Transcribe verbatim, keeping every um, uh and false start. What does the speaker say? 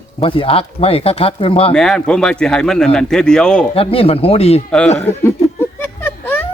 บ่สิอักไว้คักๆเป็นบ่ แม่นผมว่าสิให้มันนั่นนั่นเท่อเดียว แอดมินมันหูดี เออ